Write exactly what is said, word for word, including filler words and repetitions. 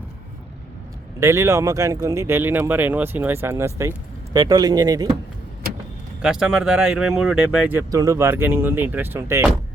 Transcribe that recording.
ఢిల్లీలో అమ్మకానికి ఉంది. ఢిల్లీ number, NOC, invoice అన్నీ వస్తాయి. పెట్రోల్ ఇంజిన్ ఇది. కస్టమర్ ధర ఇరవై మూడు డెబ్బై ఐదు చెప్తుండు, బార్గెనింగ్ ఉంది. ఇంట్రెస్ట్ ఉంటే.